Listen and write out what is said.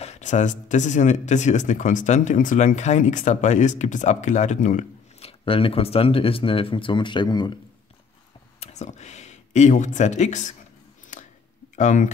Das heißt, das hier ist eine Konstante und solange kein x dabei ist, gibt es abgeleitet 0. Weil eine Konstante ist eine Funktion mit Steigung 0. So. E hoch zx.